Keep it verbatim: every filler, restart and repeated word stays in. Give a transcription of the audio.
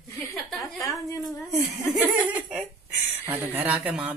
हाँ तो घर आके माँ।